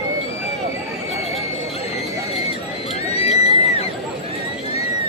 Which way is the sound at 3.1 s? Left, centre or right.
Left.